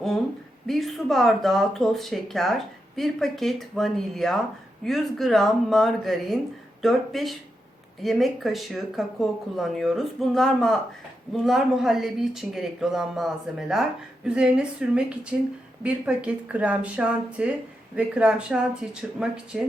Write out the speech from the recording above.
Un, 1 su bardağı toz şeker, 1 paket vanilya, 100 gram margarin, 4-5 yemek kaşığı kakao kullanıyoruz. Bunlar muhallebi için gerekli olan malzemeler. Üzerine sürmek için bir paket krem şanti ve krem şantiyi çırpmak için.